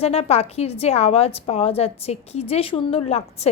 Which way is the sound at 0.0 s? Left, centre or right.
Left.